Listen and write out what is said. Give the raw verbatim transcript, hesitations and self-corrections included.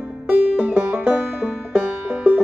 (no speech)